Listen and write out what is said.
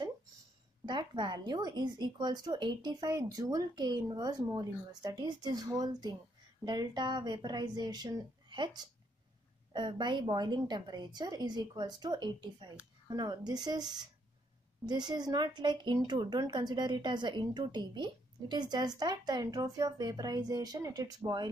That value is equals to 85 joule K inverse mole inverse. That is this whole thing, delta vaporization H by boiling temperature is equals to 85. Now this is not like into, don't consider it as a into TB. It is just that the entropy of vaporization at its boiling